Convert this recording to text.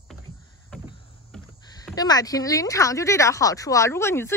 这买林场就这点好处啊！如果你自